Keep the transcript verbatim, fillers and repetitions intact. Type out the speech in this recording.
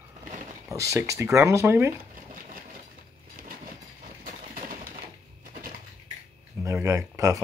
About sixty grams maybe? And there we go, perfect.